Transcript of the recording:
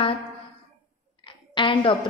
And.